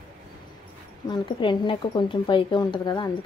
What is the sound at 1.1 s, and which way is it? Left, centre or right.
A woman's voice, centre.